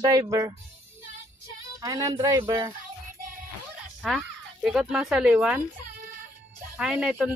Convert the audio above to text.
Driver. Ay, nang driver. Ha? Ikot man sa liwan? Ay na itong.